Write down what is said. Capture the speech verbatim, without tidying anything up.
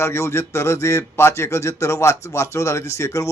घेऊन जे तर जे पाच एकर जे तर वाच वाचव झाले ते सेकर.